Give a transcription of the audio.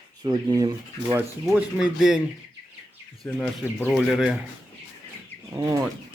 Сьогодні їм 28-й день. Це наші бройлери. От.